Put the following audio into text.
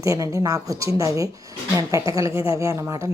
అంతేనండి, నాకు వచ్చింది అవే, నేను పెట్టగలిగేది అవే అన్నమాట.